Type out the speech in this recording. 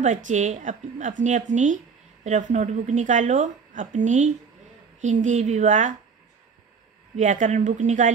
बच्चे अपनी अपनी रफ नोटबुक निकालो, अपनी हिंदी विवाह व्याकरण बुक निकाल।